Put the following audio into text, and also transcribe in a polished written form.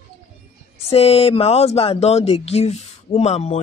Say my husband don dey give woman money.